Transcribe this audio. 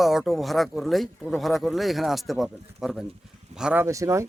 Auto ভাড়া করলেই, টোটো ভাড়া করলেই এখানে আসতে পারবেন। ভাড়া বেশি নয়।